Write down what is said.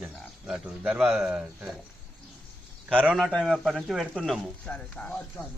అటు దర్వా corona time అప్పటి నుంచి పెడుతున్నాము.